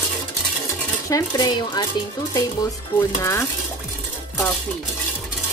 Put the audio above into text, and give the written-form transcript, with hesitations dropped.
At syempre, yung ating 2 tablespoon na coffee.